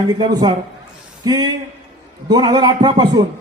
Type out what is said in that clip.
सांगितल्यानुसार की 2018 पासून.